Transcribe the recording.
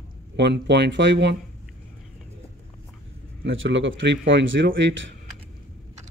1.51, natural log of 3.08.